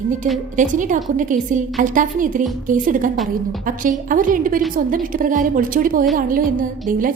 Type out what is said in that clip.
എന്നിട്ട് രജനി ഠാക്കൂറിന്റെ കേസിൽ അൽത്താഫിനെതിരെ കേസെടുക്കാൻ പറയുന്നു. പക്ഷേ അവർ രണ്ടുപേരും സ്വന്തം ഇഷ്ടപ്രകാരം ഒളിച്ചോടി പോയതാണല്ലോ എന്ന് ദേവ്ലാൽ.